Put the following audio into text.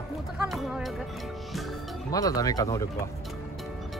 元カノの能力。まだダメか、能力は。